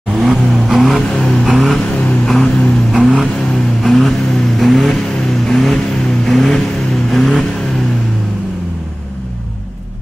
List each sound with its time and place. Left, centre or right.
0.1 s vehicle: centre
2.9 s vehicle: centre